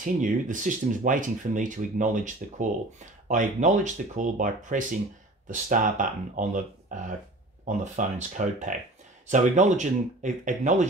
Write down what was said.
Continue, the system's waiting for me to acknowledge the call. I acknowledge the call by pressing the star button on the phone's codepad. So acknowledging